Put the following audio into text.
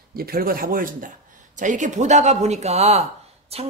이제 별거 다 보여준다. 자, 이렇게 보다가 보니까.